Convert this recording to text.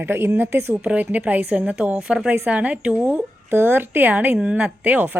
കേട്ടോ. ഇന്നത്തെ super വൈറ്റിന്റെ price, ഇന്നത്തെ ഓഫർ പ്രൈസാണ് 230 ആണ് ഇന്നത്തെ ഓഫർ.